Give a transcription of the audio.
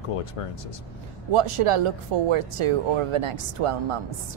Cool experiences. What should I look forward to over the next 12 months?